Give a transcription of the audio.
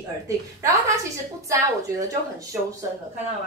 耳钉，然后它其实不扎，我觉得就很修身了，看到吗？